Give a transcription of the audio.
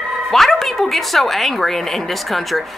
Why do people get so angry in this country?